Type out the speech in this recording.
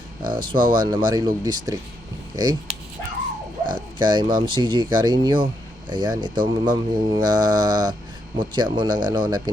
Suawan, Marilog District. Okay? At kay Ma'am CJ Carino, ayan, ito ma'am yung mutya mo ng ano na.